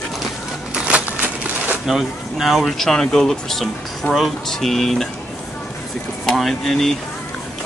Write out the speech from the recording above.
Now we're trying to go look for some protein, if we could find any.